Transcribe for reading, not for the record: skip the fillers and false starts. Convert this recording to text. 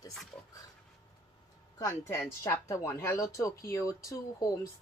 This book. Contents, chapter 1. Hello Tokyo, 2 Homes.